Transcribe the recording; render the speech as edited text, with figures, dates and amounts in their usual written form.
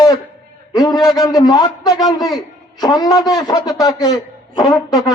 ইন্দিরা গান্ধী, মহাত্মা গান্ধী সম্মানের সাথে তাকে শ্রদ্ধা।